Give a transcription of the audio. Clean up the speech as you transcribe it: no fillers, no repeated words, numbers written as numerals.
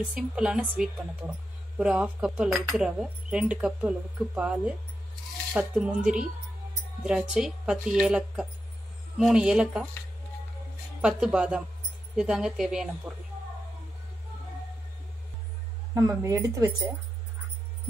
சிம்பிளான ஸ்வீட் பண்ண போகிறோம். ஒரு 1/2 கப் அளவுக்கு ரவை, 2 கப் அளவுக்கு பால், 10 முந்திரி திராட்சை, 10 ஏலக்காய், 3 ஏலக்காய், 10 பாதாம். இதுதாங்க தேவையான பொருள். நம்ம எடுத்து வச்ச